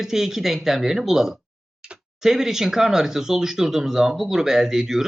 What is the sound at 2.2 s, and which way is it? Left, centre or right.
Speech, centre.